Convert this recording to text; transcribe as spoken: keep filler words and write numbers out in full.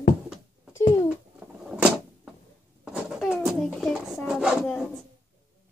Two. Barely kicks out of it.